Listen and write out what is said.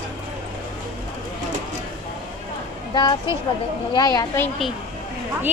The fish, but yeah, 20.